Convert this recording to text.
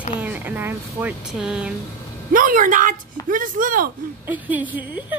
And I'm 14. No, you're not! You're just little.